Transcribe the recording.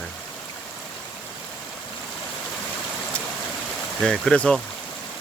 예, 그래서.